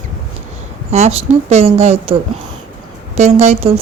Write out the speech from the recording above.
Optional பெருங்காயத்தூள்.